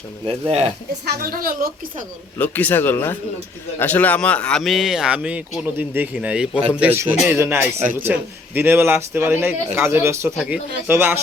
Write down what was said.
দাদা। এই ছাগলটা হলো লক্ষ্মী ছাগল। লক্ষ্মী ছাগল না? আসলে আমি আমি কোনোদিন দেখি না, এই প্রথম দিন শুনে এই জন্য আইছি, বুঝছেন? দিনের বেলা আসতে পারি নাই, কাজে ব্যস্ত থাকি। তবে।